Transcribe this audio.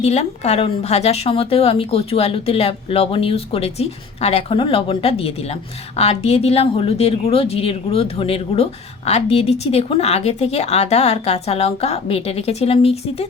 দিলাম, কারণ ভাজার সময়তেও আমি কচু আলুতে লবণ ইউজ করেছি, আর এখনও লবণটা দিয়ে দিলাম। আর দিয়ে দিলাম হলুদের গুঁড়ো, জিরের গুঁড়ো, ধনের গুঁড়ো। আর দিয়ে দিচ্ছি দেখুন আগে থেকে আদা আর কাঁচা লঙ্কা বেটে রেখেছিলাম মিক্সিতে।